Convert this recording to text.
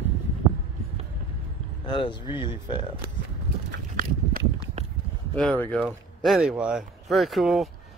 That is really fast. There we go. Anyway, very cool.